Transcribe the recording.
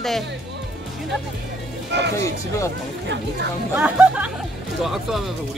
네. 갑자기 집에 가서 방송 못 하는 거 아니야? 저 악수하면서 우리.